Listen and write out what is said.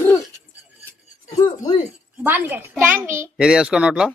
బాగుంది. ఏది వేసుకో నోట్లో.